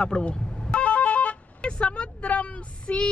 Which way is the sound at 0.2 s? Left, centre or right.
Left.